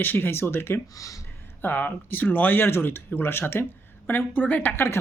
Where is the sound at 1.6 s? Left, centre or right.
Left.